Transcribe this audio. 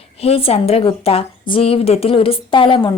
ഹേ ചന്ദ്രഗുപ്ത, ജീവിതത്തിൽ ഒരു സ്ഥലമുണ്ട്.